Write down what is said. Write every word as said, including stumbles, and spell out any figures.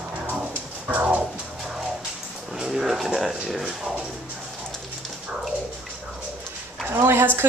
What are we looking at here? It only has